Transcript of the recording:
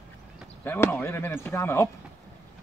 To je ono, jedem, jedem, přidáme, hop.